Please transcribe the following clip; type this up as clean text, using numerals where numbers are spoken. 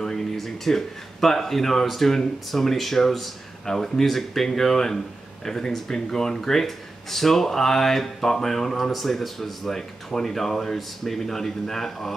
And using too. But you know, I was doing so many shows with Musicbingo and everything's been going great. So I bought my own. Honestly, this was like $20, maybe not even that.